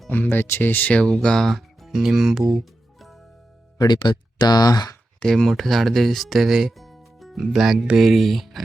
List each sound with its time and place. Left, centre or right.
0.1 s speech: left
1.0 s speech: centre
2.6 s music: centre
3.8 s speech: left
5.2 s speech: centre